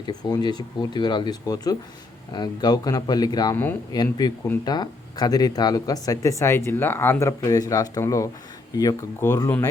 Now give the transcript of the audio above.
Phone చేసి పూర్తి వివరాలు తీసుకోవచ్చు. గౌకనపల్లి గ్రామం, ఎన్పి కుంట, కదిరి తాలూకా, సత్యసాయి జిల్లా, ఆంధ్రప్రదేశ్ రాష్ట్రంలో ఈ యొక్క గొర్రెలు ఉన్నాయి.